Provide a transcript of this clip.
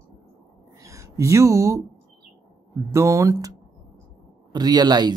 You don't realise.